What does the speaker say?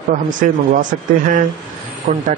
हमसे मंगवा सकते हैं। कॉन्टैक्ट।